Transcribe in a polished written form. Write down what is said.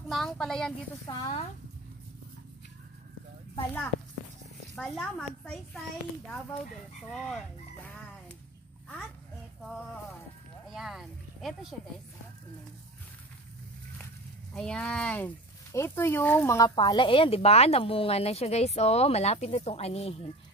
Ng palayan dito sa Bala. Bala, Magsaysay, Davao del Sur. Ayan. At ito. Ayan. Ito siya, guys. Ayan. Ito yung mga palay. Ayan, di ba? Namunga na siya, guys. Oh, malapit na itong anihin.